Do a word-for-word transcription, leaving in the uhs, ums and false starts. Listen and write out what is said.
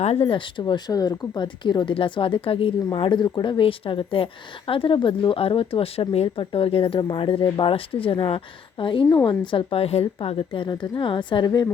ಕಾಲದಲ್ಲಿ ಅಷ್ಟು ವರ್ಷದವರೆಗೂ ಬದುಕಿರೋದಿಲ್ಲ. ಸೊ ಅದಕ್ಕಾಗಿ ನೀವು ಮಾಡಿದ್ರು ಕೂಡ ವೇಸ್ಟ್ ಆಗುತ್ತೆ. ಅದರ ಬದಲು ಅರವತ್ತು ವರ್ಷ ಮೇಲ್ಪಟ್ಟವ್ರಿಗೆ ಏನಾದರೂ ಮಾಡಿದ್ರೆ ಭಾಳಷ್ಟು ಜನ ಇನ್ನೂ ಒಂದು ಸ್ವಲ್ಪ ಹೆಲ್ಪ್ ಆಗುತ್ತೆ ಅನ್ನೋದನ್ನು ಸರ್ವೆ.